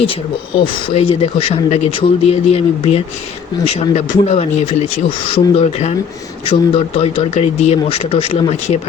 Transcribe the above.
ছাড়বো। ওফ, এই যে দেখো সান্ডাকে ঝোল দিয়ে দিয়ে আমি সান্ডা ভুনা বানিয়ে ফেলেছি। ওফ, সুন্দর ঘ্রাণ, সুন্দর তরকারি দিয়ে মশলা টশলা মাখিয়ে।